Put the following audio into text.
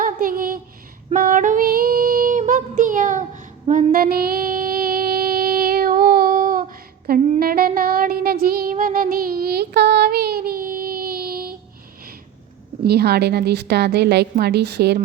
ಮಾತೆಗೆ ಮಾಡುವೆ ಭಕ್ತಿಯ ವಂದನೆ. ಓ ಕನ್ನಡ ನಾಡಿನ ಜೀವನದಿ ಕಾವೇರಿ. ಈ ಹಾಡೇನಾದ್ರು ಇಷ್ಟ ಆದರೆ ಲೈಕ್ ಮಾಡಿ, ಶೇರ್.